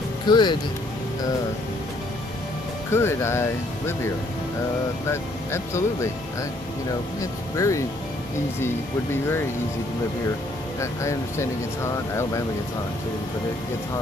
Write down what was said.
Could I live here? But absolutely. You know, it's very easy, would be very easy to live here. I understand it gets hot. Alabama gets hot too, but it gets hot.